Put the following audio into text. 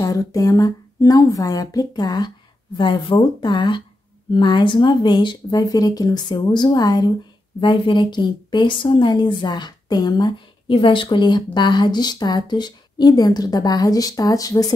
O tema, não vai aplicar, vai voltar mais uma vez, vai vir aqui no seu usuário, vai vir aqui em personalizar tema e vai escolher barra de status e dentro da barra de status você